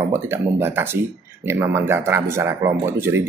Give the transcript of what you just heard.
Kelompok tidak membatasi. Nek memang terapi secara kelompok itu jadi.